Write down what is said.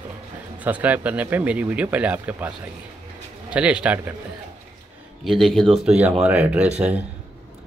Subscribe करने पे मेरी वीडियो पहले आपके पास आएगी। चलिए स्टार्ट करते हैं। ये देखिए दोस्तों, ये हमारा एड्रेस है।